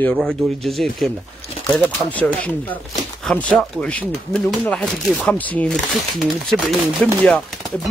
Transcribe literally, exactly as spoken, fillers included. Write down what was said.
روحي دوري الجزائر كاملة. هذا ب خمسة وعشرين، خمسة وعشرين منه من راح تلقيه ب خمسين، ب ستين، ب سبعين، ب مية.